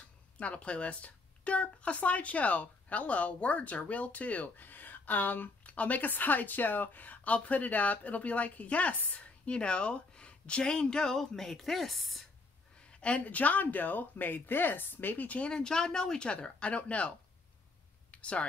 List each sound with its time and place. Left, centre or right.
0.4 s speech: left; by 12.3 s centre
13.0 s speech: left
15.5 s speech: centre
18.1 s speech: left